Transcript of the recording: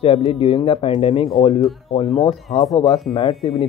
Established during the pandemic, almost half of us met.